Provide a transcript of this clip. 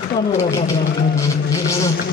Kamera zabrał.